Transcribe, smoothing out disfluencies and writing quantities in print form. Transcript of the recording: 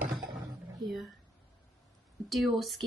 Here. Diorskin.